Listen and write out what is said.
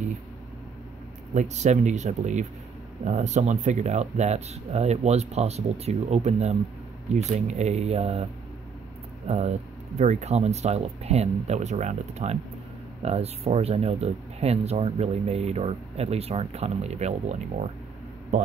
Late 70s, I believe, someone figured out that it was possible to open them using a very common style of pen that was around at the time. As far as I know, the pens aren't really made, or at least aren't commonly available anymore.